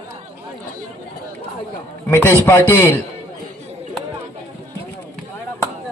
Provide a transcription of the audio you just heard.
Mitesh Patil.